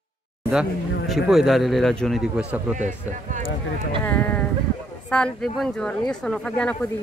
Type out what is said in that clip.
Ci puoi dare le ragioni di questa protesta? Salve, buongiorno, io sono Fabiana Codivilla.